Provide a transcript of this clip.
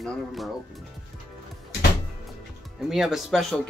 None of them are open. And we have a special